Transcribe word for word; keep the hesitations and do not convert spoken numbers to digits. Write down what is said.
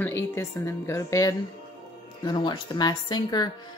I'm gonna eat this and then go to bed. I'm gonna watch The Masked Singer.